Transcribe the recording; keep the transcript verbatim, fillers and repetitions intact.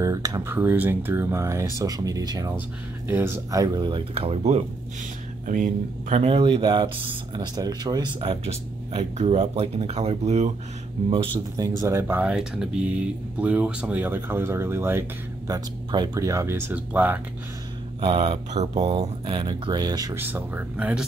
Kind of perusing through my social media channels is I really like the color blue. I mean, primarily that's an aesthetic choice. I've just, I grew up liking the color blue. Most of the things that I buy tend to be blue. Some of the other colors I really like, that's probably pretty obvious, is black, uh, purple, and a grayish or silver. And I just